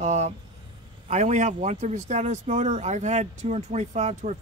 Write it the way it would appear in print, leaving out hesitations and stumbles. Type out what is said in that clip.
I only have one thermostat on this motor. I've had 225,